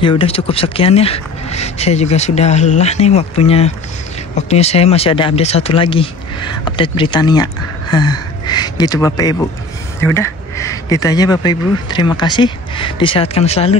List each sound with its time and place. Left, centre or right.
0.2 s speech: centre